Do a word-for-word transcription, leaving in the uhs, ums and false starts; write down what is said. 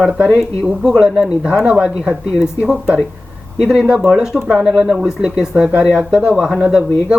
ಮಾಡ್ತಾರೆ? ಈ ಉಬ್ಬುಗಳನ್ನು ನಿಧಾನವಾಗಿ ಹತ್ತಿ ಇಳಿಸಿ ಹೋಗ್ತಾರೆ. ಇದರಿಂದ ಬಹಳಷ್ಟು ಪ್ರಾಣಗಳನ್ನು ಉಳಿಸಲಿಕ್ಕೆ ಸಹಕಾರಿ ಆಗ್ತದ. ವಾಹನದ ವೇಗ.